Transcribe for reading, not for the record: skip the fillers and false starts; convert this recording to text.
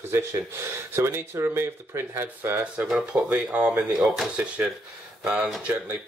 Position. So we need to remove the print head first. So I'm going to put the arm in the up position and gently